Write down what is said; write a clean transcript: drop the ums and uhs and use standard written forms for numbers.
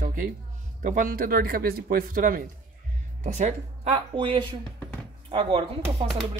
Tá ok? Então, para não ter dor de cabeça depois futuramente. Tá certo? Ah, o eixo. Agora, como que eu faço a lubrificação?